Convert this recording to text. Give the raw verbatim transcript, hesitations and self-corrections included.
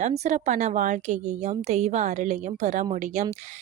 சிறப்பான வாழ்க்கையையும் தெய்வ அருளையும் பெற முடியும்.